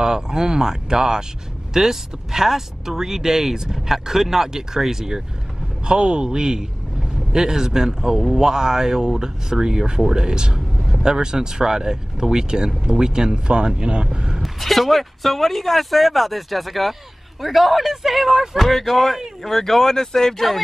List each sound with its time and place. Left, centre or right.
0.0 s speech: right
5.9 s a man's voice: right
14.4 s speech: centre
18.6 s speech: centre